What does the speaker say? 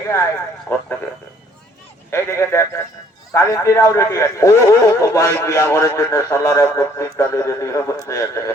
কোন দিকে? এইদিকে দেখ, কালিন্দিরাও রেডি আছে। ও ভাই, বিয়া করার জন্য সালার একদম তিন ডালে রেডি হয়ে বসে আছে।